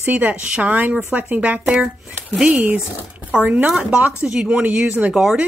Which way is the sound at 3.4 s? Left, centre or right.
Right.